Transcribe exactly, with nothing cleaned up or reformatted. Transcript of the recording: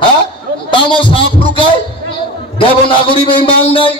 হ্যাঁ, তামো সাফরুকাই Devanagari bai mangnai.